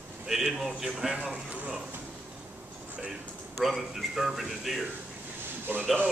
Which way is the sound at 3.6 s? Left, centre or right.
Centre.